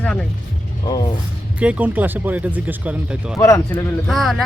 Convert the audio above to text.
জানাই। ও। কে কোন ক্লাসে পড়ে এটা জিজ্ঞেস করেন তাই তো। পড়ান ছেলেপেলে? হ্যাঁ।